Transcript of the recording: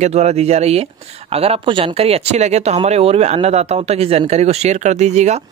के द्वारा दी जा रही है। अगर आपको जानकारी अच्छी लगे तो हमारे और भी अन्नदाताओं तक इस जानकारी को शेयर कर दीजिएगा।